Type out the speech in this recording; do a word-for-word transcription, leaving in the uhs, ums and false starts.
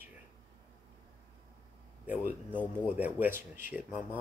There was no more of that Western shit. My mom.